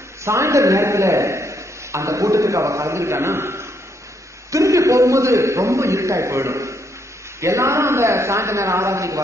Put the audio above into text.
சாயந்தர நேரத்துல அந்த கூட்டத்துக்கு அவ கலந்துக்கிட்டானா திரும்பி போகும்போது ரொம்ப இருட்டாய் போயிடும். எல்லாரும் அந்த சாயந்தர நேரம் ஆராதனைக்கு.